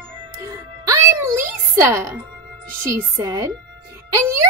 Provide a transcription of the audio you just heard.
I'm Lisa, she said, and you're